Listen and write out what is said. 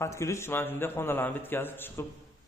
Под ключ mana shunday xonalarni bitkazib chiqib.